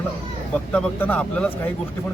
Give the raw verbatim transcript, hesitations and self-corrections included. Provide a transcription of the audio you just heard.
बघता बघताना आपल्यालाच काही गोष्टी पण.